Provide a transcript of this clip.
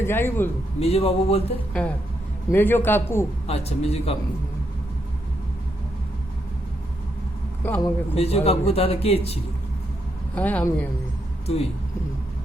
যাই বলুন। মেজো বাবু বলতে? হ্যাঁ, মেজো কাকু। আচ্ছা, মেজো কাকু। আমাকে খুব ভালো মেজো কাকু তাহলে কে ছিল? হ্যাঁ, আমি। তুমি? হুম।